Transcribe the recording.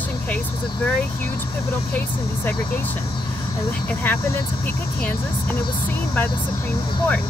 Case was a very huge pivotal case in desegregation. It happened in Topeka, Kansas, and it was seen by the Supreme Court.